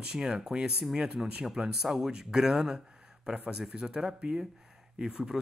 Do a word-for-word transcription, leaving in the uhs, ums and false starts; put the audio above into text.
Tinha conhecimento, não tinha plano de saúde, grana para fazer fisioterapia, e fui para o